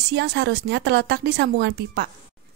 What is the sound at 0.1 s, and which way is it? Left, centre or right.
Speech, right.